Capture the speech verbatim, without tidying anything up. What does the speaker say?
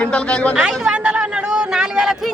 ఐదు వందలు అన్నాడు, నాలుగు వేల.